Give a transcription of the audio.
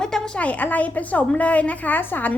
ไม่ต้องใส่อะไรผสมเลยนะคะ สาร